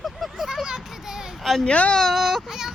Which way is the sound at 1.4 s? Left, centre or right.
Centre.